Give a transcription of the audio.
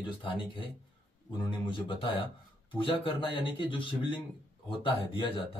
जो स्थानिक है उन्होंने मुझे बताया, पूजा करना यानी कि जो शिवलिंग होता है दिया जाता।